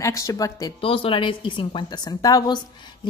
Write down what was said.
Extra buck de $2.50.